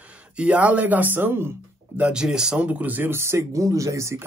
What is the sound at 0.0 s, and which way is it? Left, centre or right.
Speech, right.